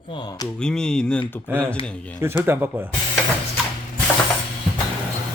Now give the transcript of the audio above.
와, 또 의미 있는 또 포장지네요, 이게. 그래서 절대 안 바꿔요.